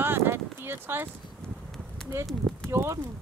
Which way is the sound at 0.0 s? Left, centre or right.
Right.